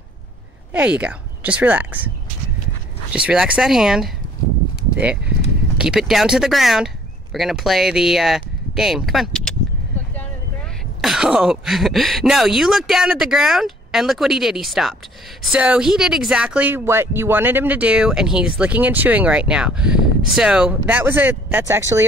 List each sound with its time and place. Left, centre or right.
0.7 s speech: centre
3.3 s speech: centre
11.0 s speech: centre